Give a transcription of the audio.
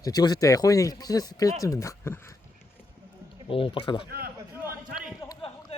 지금 지고 있을 때 호인이 피했으면 된다. 오, 빡세다.